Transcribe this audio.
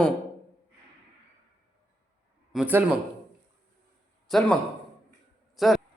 मग चल मग, चल मग, चल.